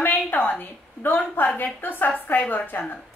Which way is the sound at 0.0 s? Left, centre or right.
Left.